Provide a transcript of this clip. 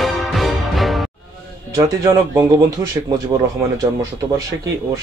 জাতির জনক বঙ্গবন্ধু শেখ মুজিবুর রহমানের জন্মশতবার্ষিকী ও